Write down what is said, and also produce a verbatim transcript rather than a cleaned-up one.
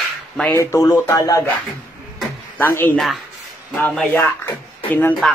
May tulo talaga. Tangina, mamaya, kinanta.